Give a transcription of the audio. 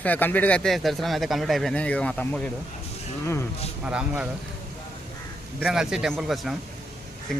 కంప్లీట్గా అయితే దర్శనం అయితే కంప్లీట్ అయిపోయింది. ఇక మా తమ్ముడు వీడు, మా రాము గారు, ఇద్దరం కలిసి టెంపుల్కి వచ్చినాం.